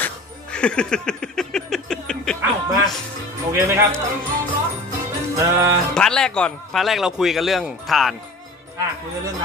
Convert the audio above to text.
เอ้ามาโอเคไหมครับ part แรกก่อน part แรกเราคุยกันเรื่องถ่าน อ่ะคุยกันเรื่อง